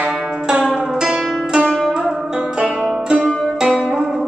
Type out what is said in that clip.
(no speech)